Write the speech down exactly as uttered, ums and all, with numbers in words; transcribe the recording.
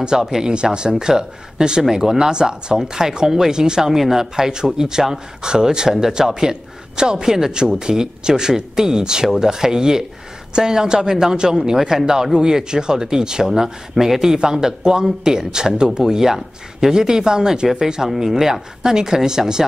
照片印象深刻，那是美国 NASA 从太空卫星上面呢拍出一张合成的照片，照片的主题就是地球的黑夜。在那张照片当中，你会看到入夜之后的地球呢，每个地方的光点程度不一样，有些地方呢觉得非常明亮，那你可能想象。